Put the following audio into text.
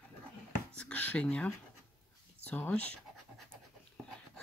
Skrzynia. Coś.